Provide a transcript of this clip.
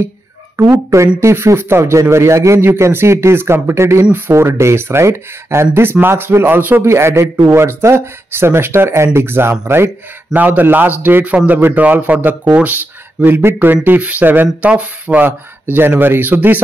To 25th of January. Again, you can see it is completed in 4 days, right? And this marks will also be added towards the semester end exam, right? Now the last date from the withdrawal for the course will be 27th of January. So these